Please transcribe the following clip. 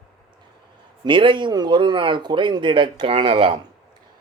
நிறையும் ஒரு நாள் குறைந்திடக் காணலாம்.